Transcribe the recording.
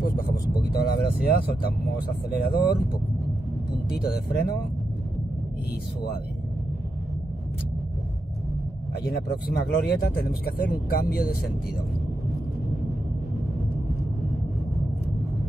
Pues bajamos un poquito la velocidad, soltamos acelerador, un puntito de freno y suave. Allí en la próxima glorieta tenemos que hacer un cambio de sentido.